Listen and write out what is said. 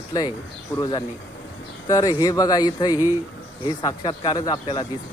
म्हटलंय पूर्वजांनी. तर हे बघा, इथं हे साक्षात्कारच आपल्याला दिसत.